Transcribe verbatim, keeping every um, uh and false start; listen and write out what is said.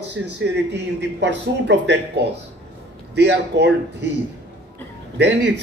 Sincerity in the pursuit of that cause. They are called Dheer. Then it